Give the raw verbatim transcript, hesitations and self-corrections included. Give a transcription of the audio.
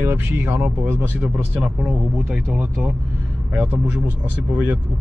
Nejlepších, ano, povedzme si to prostě na plnou hubu, tady tohleto. A já to můžu asi povědět.